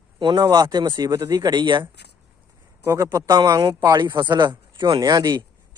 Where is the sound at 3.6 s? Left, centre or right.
Right.